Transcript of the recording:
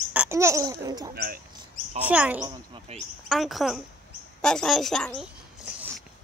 No, No. Shiny. Hold on to my feet. Uncle. That's how shiny.